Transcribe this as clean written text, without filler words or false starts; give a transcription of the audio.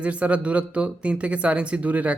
চারার দূরত্ব 3 থেকে 4 ইঞ্চি দূরে।